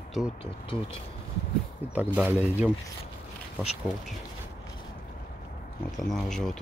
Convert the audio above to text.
Тут, вот тут и так далее. Идем по школке. Вот она уже вот.